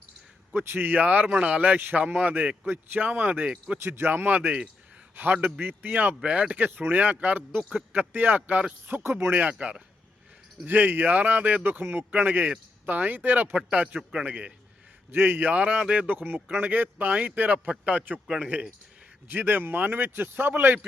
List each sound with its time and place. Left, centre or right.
0.5 s speech: right
0.8 s speech: right
3.4 s a man's voice: right
3.8 s a man's voice: right
4.3 s speech: right
6.2 s a man's voice: right
6.6 s speech: right
7.6 s speech: centre
7.9 s a man's voice: right
10.7 s speech: right
13.7 s a man's voice: right
15.1 s a man's voice: right
19.3 s a man's voice: right